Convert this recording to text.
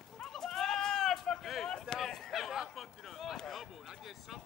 Ah, I fucking Hey, lost it. No, I fucked it up. I doubled. I did something.